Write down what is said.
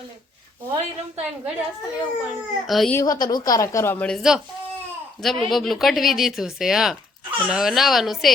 હોળી રમતા એને ઘડે અસલ એવું પાણી. ઈ હોતન ઉકારા કરવા મળે. જો જબલું બબલું કઢવી દીધું છે. હા, અને હવે નાવાનું છે.